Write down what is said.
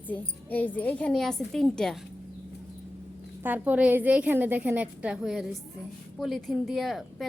এই যে এইখানে আছে তিনটা, তারপরে এই যে এইখানে দেখেন একটা হয়ে রয়েছে, পলিথিন দিয়ে।